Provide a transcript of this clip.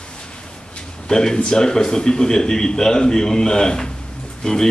Per iniziare questo tipo di attività di un turismo.